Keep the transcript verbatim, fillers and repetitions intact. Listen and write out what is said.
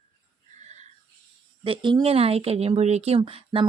ഇങ്ങനെ ആയി കഴിയുമ്പോഴേക്കും നമുക്ക്.